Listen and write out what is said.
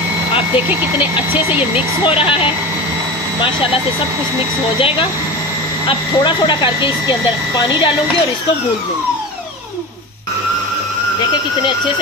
आप देखें कितने अच्छे से ये मिक्स हो रहा है, माशाल्लाह से सब कुछ मिक्स हो जाएगा। अब थोड़ा थोड़ा करके इसके अंदर पानी डालूंगी और इसको गूंद लूँगी। देखें कितने अच्छे से।